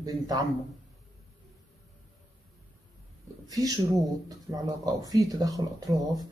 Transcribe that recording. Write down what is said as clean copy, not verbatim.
بنت عمه. في شروط في العلاقة أو في تدخل أطراف.